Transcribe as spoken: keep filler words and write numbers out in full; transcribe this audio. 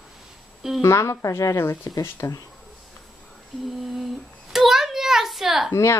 Мама пожарила тебе что? То мясо. Мясо.